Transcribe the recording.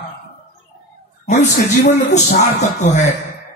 मनुष्य के जीवन में कुछ सार तत्व है।